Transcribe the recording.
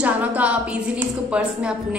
जाना तो आप इजीली इसको पर्स में अपने।